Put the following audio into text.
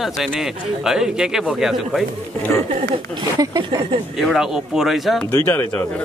चाहिँ नि है के के बोकेको छु खै, एउटा ओप्पो रहेछ, दुईटा रहेछ हजुर।